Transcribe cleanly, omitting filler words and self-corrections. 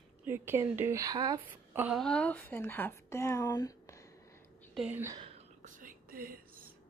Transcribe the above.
You can do half off and half down. Then looks like this.